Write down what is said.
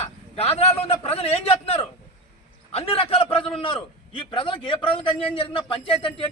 గాదరాలో ఉన్న ప్రజలు ఏం చేస్తున్నారు? అన్ని రకాల ప్రజలు ఉన్నారు. ఈ ప్రజలకు ఏ ప్రజలకు అన్యాయం జరిగినా పంచాయతీ అంటే.